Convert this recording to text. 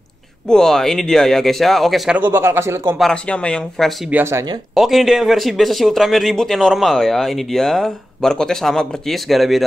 Wah, ini dia ya guys ya. Oke, sekarang gue bakal kasih lihat komparasinya sama yang versi biasanya. Oke, ini dia yang versi biasa si Ultraman Ribut yang normal ya. Ini dia. Barcode-nya sama persis, gak ada beda.